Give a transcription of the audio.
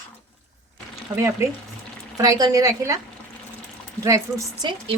હવે આપણે ફ્રાય કરીને રાખેલા ડ્રાયફ્રૂટ્સ છે એ.